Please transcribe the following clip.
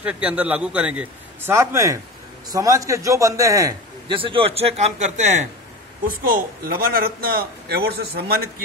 State के अंदर लागू करेंगे। साथ में समाज के जो बंदे हैं, जैसे जो अच्छे काम करते हैं, उसको लबाना रत्न अवार्ड से सम्मानित किया।